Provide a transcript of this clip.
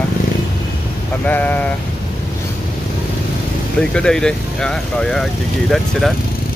Thành ra đi cứ đi đi đó, rồi chuyện gì đến sẽ đến.